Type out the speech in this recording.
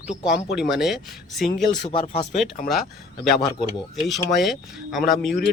একটু কম পরিমাণে single super phosphate আমরা ব্যবহার করব। এই সময়ে আমরা মিউরেট।